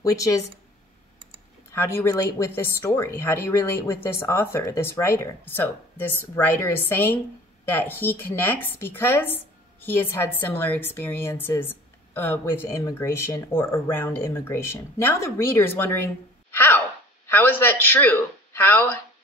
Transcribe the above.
Which is, how do you relate with this story? How do you relate with this author, this writer? So this writer is saying that he connects because he has had similar experiences with immigration or around immigration. Now the reader is wondering, how? How is that true? How